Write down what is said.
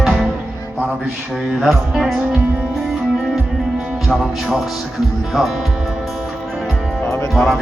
Bana bir şeyler anlat. Canım çok sıkılıyor. Ahmet. Bana.